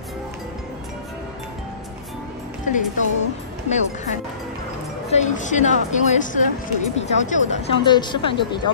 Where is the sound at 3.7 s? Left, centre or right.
Centre.